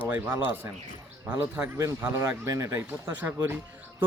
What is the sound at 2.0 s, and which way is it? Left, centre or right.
Speech, right.